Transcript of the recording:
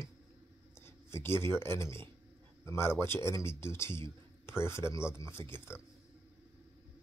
Forgive your enemy. No matter what your enemy do to you, pray for them, love them, and forgive them.